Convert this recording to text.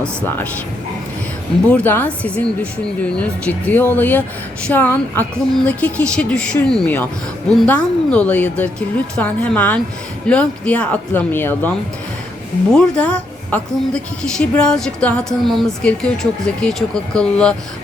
Dostlar. Burada sizin düşündüğünüz ciddi olayı şu an aklımdaki kişi düşünmüyor. Bundan dolayıdır ki lütfen hemen lönk diye atlamayalım. Burada aklımdaki kişiyi birazcık daha tanımamız gerekiyor. Çok zeki, çok akıllı.